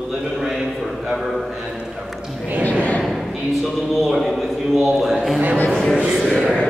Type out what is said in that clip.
Live and reign forever and ever. Amen. Peace of the Lord be with you always. And with your spirit.